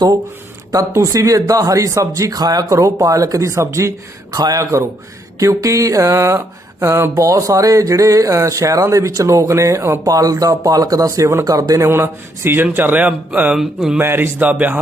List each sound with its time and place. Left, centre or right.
0.7 s speech: right
4.3 s a man's voice: right
4.6 s speech: right
10.0 s speech: right
11.9 s speech: right
13.6 s speech: centre
14.0 s speech: right